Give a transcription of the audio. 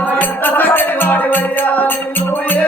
ఎంత చక్కని వాడివయ్యా నిన్ను.